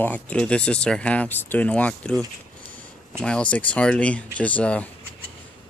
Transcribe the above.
Walkthrough. This is Sir Haps doing a walkthrough on my L6 Harley. Just